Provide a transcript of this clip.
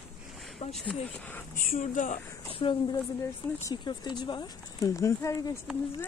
Bak şey, şurada, şuranın biraz ilerisinde çiğ köfteci var. Her geçtiğimizde.